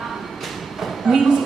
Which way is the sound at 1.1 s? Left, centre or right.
Right.